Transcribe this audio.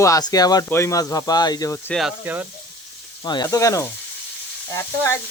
আজকে আবার কই মাছ ভাপা, এই যে হচ্ছে আজকে আবার। এত কেন? এত আজকে।